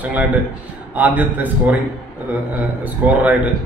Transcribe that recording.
വർഷങ്ങളായിട്ട് ആദ്യത്തെ സ്കോററായിട്ട്.